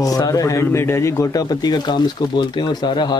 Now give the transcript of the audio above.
सारा हैंडमेड है जी, गोटा पत्ती का काम इसको बोलते हैं और सारा।